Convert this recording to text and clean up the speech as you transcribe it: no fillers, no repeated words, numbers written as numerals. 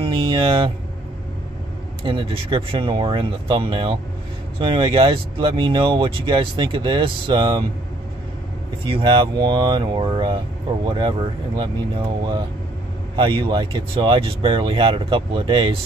In the description or in the thumbnail. So anyway, guys, let me know what you guys think of this. If you have one or whatever, and let me know how you like it. So I just barely had it a couple of days.